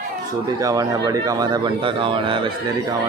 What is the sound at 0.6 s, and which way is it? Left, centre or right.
Speech, centre.